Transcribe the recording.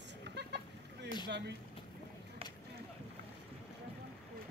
Nézd már mi!